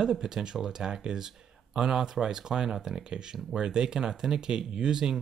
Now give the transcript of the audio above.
Another potential attack is unauthorized client authentication, where they can authenticate using